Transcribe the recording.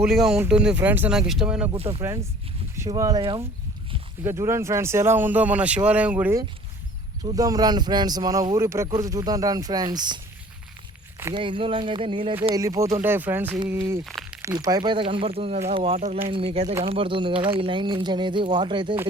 కూలిగా ఉంటుంది ఫ్రెండ్స్. నాకు ఇష్టమైన గుట్ట ఫ్రెండ్స్ శివాలయం. ఇక చూడండి ఫ్రెండ్స్ ఎలా ఉందో మన శివాలయం గుడి. చూద్దాం రాండి ఫ్రెండ్స్, మన ఊరి ప్రకృతి చూద్దాం రాండి ఫ్రెండ్స్. ఇక ఇందులో అయితే నీళ్ళైతే వెళ్ళిపోతుంటాయి ఫ్రెండ్స్. ఈ పైప్ అయితే కనబడుతుంది కదా, వాటర్ లైన్ మీకైతే కనబడుతుంది కదా. ఈ లైన్ నుంచి అనేది వాటర్ అయితే.